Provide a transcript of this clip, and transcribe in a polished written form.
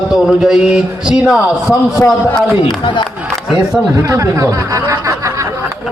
অনুযায়ী চীনা Samsad Ali, SM Little Bengal.